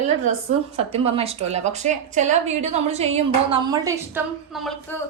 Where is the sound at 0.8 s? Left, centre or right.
Centre.